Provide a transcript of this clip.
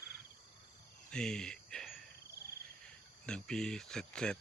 นี่1 ปีเสร็จ